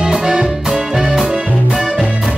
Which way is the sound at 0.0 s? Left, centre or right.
Centre.